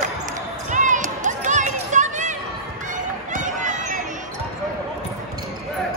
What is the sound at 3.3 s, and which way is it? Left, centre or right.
Run, right.